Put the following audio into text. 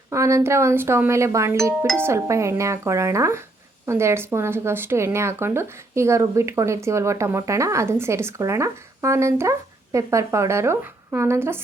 ಆನಂತರ ಒಂದು ಸ್ಟವ್ ಮೇಲೆ ಬಾಣಲಿ ಇಟ್ಬಿಟ್ಟು ಸ್ವಲ್ಪ ಎಣ್ಣೆ ಹಾಕ್ಕೊಳ್ಳೋಣ. 1-2 ಸ್ಪೂನಷ್ಟು ಎಣ್ಣೆ ಹಾಕ್ಕೊಂಡು ಈಗ ರುಬ್ಬಿಟ್ಕೊಂಡಿರ್ತೀವಲ್ವ ಟೊಮೊಟೊನ, ಅದನ್ನು ಸೇರಿಸ್ಕೊಳ್ಳೋಣ. ಆನಂತರ ಪೆಪ್ಪರ್ ಪೌಡರು, ಆನಂತರ.